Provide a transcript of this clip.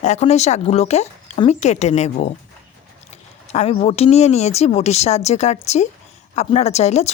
এখন এই শাকগুলোকে আমি কেটে নেব। আমি বটি নিয়ে নিয়েছি, বটির সাহায্যে কাটছি। আপনারা চাইলে।